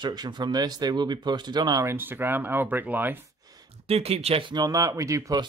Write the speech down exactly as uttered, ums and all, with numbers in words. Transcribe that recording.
From this, they will be posted on our Instagram, Our Brick Life. Do keep checking on that. We do post